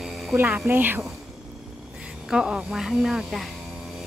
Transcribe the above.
กุหลาบแล้ว ก็ออกมาข้างนอกจ้ะ